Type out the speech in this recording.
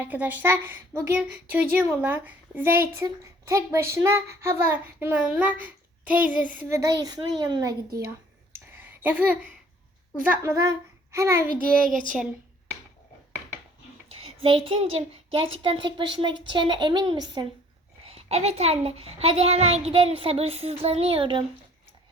Arkadaşlar, bugün çocuğum olan Zeytin tek başına havalimanına teyzesi ve dayısının yanına gidiyor. Lafı uzatmadan hemen videoya geçelim. Zeytincim, gerçekten tek başına gideceğine emin misin? Evet anne, hadi hemen gidelim, sabırsızlanıyorum.